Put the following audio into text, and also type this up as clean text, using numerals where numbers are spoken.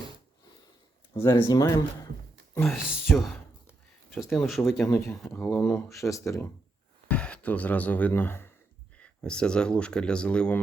Зараз знімаємо ось цю частину, що витягнути головну шестерню. Тут зразу видно, ось ця заглушка для заливу.